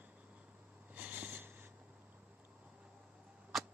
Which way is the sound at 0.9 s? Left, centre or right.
Right.